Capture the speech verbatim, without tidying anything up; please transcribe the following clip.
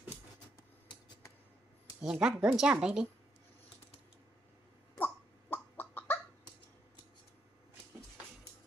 You got good job, baby.